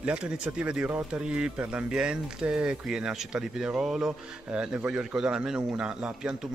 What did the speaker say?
Le altre iniziative di Rotary per l'ambiente qui nella città di Pinerolo, ne voglio ricordare almeno una, la